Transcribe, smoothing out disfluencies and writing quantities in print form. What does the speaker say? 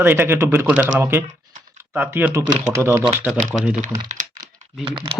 এটাকে একটু বের করে দেখান আমাকে। তাতিয়া টুপির ফটো দেওয়া 10 টাকার কয়েন, দেখুন।